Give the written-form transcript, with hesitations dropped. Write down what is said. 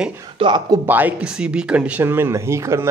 तो आपको बाय किसी भी कंडीशन में नहीं करना।